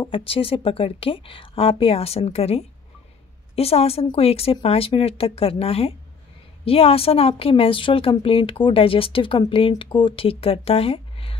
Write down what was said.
अच्छे से पकड़ के आप ये आसन करें। इस आसन को 1 से 5 मिनट तक करना है। ये आसन आपके मेंस्ट्रुअल कंप्लेंट को, डाइजेस्टिव कंप्लेंट को ठीक करता है।